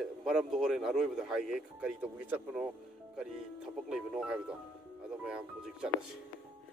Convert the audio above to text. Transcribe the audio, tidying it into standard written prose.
ꯃꯔꯝꯗꯣ ꯍꯣꯔꯦꯟ ꯑꯔꯣꯏꯕꯗ ꯍꯥꯏꯒꯦ, ꯀꯔꯤ ꯇꯧꯕꯒꯤ ꯆꯠꯄꯅꯣ, ꯀꯔꯤ ꯊꯕꯛ ꯂꯩꯕꯅꯣ ꯍꯥꯏꯕꯗꯣ꯫ ꯑꯗꯣ ꯃꯌꯥꯝ ꯍꯧꯖꯤꯛ ꯆꯠꯂꯁꯤ꯫